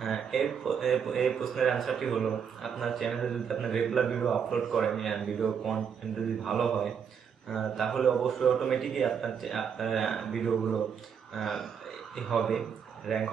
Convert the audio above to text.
এই প্রশ্নের অ্যান্সারটি হলো, আপনার চ্যানেলে যদি আপনি regular video upload করেন, ভিডিও কন্টেন্ট যদি ভালো হয়, তাহলে অবশ্যই অটোমেটিকই আপনার ভিডিওগুলো হবে, র্যাঙ্ক।